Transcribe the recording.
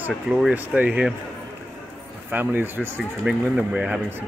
It's a glorious day here. My family is visiting from England and we're having some